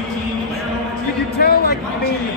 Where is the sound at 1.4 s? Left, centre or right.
Left.